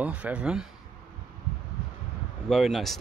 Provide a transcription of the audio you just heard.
For everyone. Very nice.